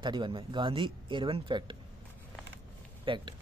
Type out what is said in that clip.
31 में Gandhi Irwin pact.